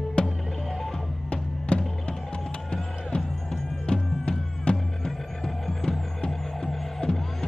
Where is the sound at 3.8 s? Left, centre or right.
Left.